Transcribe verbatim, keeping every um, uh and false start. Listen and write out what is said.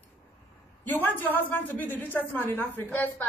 You want your husband to be the richest man in Africa? Yes, Pastor.